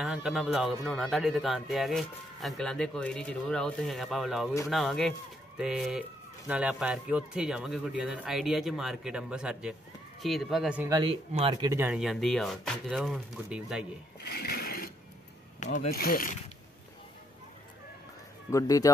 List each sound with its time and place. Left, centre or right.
0.0 s speech: centre
14.2 s sewing machine: left
15.6 s speech: left
18.5 s speech: centre